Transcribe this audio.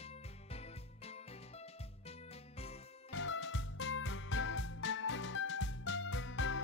(no speech)